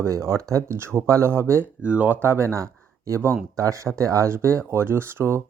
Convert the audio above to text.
অর্থাৎ ঝোপালো হবে, লতাবে না এবং তার সাথে আসবে অজস্র।